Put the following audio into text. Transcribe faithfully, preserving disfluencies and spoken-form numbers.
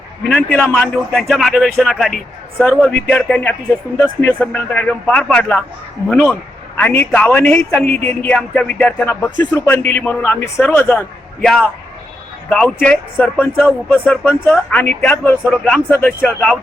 विनंतीला मान देऊन त्यांच्या मार्गदर्शनाखाली सर्व विद्यार्थ्यांनी अतिशय सुंदर स्नेहसंमेलनाचा कार्यक्रम पार पाडला म्हणून आणि गावानेही चांगली देणगी आमच्या विद्यार्थ्यांना बक्षीस रूपाने दिली म्हणून आम्ही सर्वजण या गावचे सरपंच, उपसरपंच आणि त्याचबरोबर सर्व ग्रामसदस्य गाव.